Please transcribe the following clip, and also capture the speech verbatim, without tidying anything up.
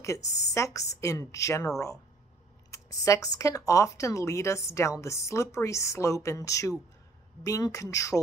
At sex in general. Sex can often lead us down the slippery slope into being controlled.